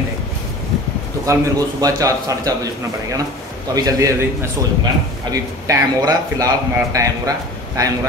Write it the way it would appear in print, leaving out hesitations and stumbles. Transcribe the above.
तो कल मेरे को सुबह 4 साढ़े 4 बजे उठना पड़ेगा ना, तो अभी जल्दी जल्दी मैं सो जाऊँगा ना। अभी टाइम हो रहा है, फिलहाल हमारा टाइम हो रहा।